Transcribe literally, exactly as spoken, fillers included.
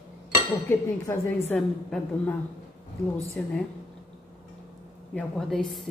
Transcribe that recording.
Porque tem que fazer o exame pra dona Lúcia, né? E eu acordei cedo.